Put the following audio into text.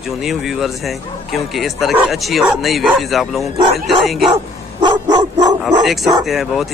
जो new viewers हैं, क्योंकि इस तरह की अच्छी और नई वीडियोज़ आप लोगों को मिलते रहेंगी। आप देख सकते हैं बहुत।